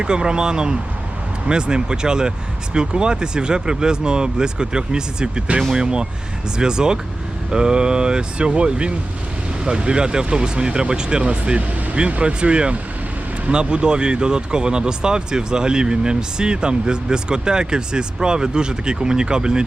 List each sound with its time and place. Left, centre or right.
0.0 s speech: right